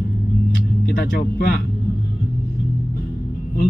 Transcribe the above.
Kita coba.